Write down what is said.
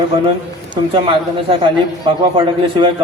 बनून तुमच्या मार्गदर्शनाखाली भगवा फडकल्याशिवाय.